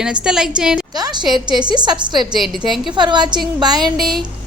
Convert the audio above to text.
నచ్చితే లైక్ చేయండి, షేర్ చేసి సబ్స్క్రైబ్ చేయండి. Thank you for watching. Bye అండి.